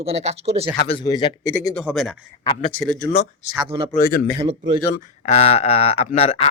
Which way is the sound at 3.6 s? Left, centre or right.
Centre.